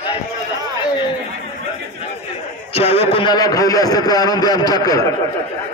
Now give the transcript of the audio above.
चावी कुणाला घावली असते तर आणून द्या आमच्याकडं.